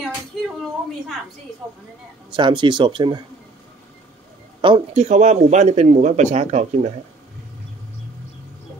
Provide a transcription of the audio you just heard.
ที่รู้ๆมี3-4 ศพนั่นแหละ 3-4 ศพใช่ไหม เอ้าที่เขาว่าหมู่บ้านนี่เป็นหมู่บ้านประชาเก่าจริงนะฮะ?